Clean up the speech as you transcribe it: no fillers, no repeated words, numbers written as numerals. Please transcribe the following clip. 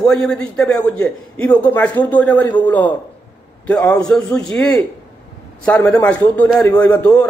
Fuaye bidecitta biya goijjé. Íba uggúa mackor dói no faribó buli hoór. Te Aung San Suu Kyi sar mede mackor dói no faribó, íba to.